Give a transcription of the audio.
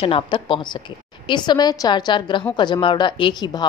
आप तक पहुंच सके। इस समय चार चार ग्रहों का जमावड़ा एक ही भाव।